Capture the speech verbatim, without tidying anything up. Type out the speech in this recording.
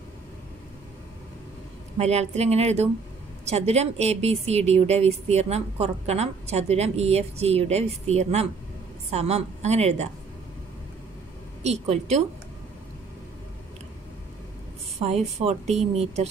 മലയാളത്തിൽ എങ്ങനെ എഴുതും? ചതുരം A B C ഡിയുടെ വിസ്തീർണം കുറക്കണം ചതുരം ഇ എഫ് ജിയുടെ വിസ്തീർണം സമം, അങ്ങനെ എഴുതാം. Equal to five forty metre.